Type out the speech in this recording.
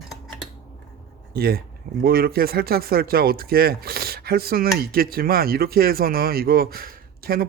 예, 뭐 이렇게 살짝살짝 어떻게 할 수는 있겠지만 이렇게 해서는 이거.